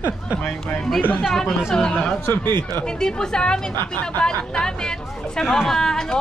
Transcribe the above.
Hindi po sa amin, so, Sabi niya. Hindi po sa amin, binabalot namin sa mga ano.